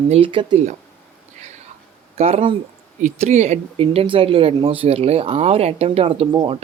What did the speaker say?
നിൽക്കത്തില്ല. കാരണം ഇത്രയും ഇൻറ്റൻസ് ആയിട്ടുള്ള ഒരു അറ്റ്മോസ്ഫിയറിൽ ആ ഒരു അറ്റംപ്റ്റ് നടത്തുമ്പോൾ.